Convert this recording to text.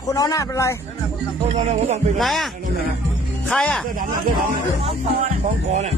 คุณเอาหน้าเป็นไร ไหนอ่ะ ใครอ่ะ เสื้อดำเสื้อดำ คล้องคอเนี่ย